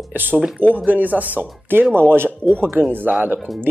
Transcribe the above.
É sobre organização. Ter uma loja organizada, com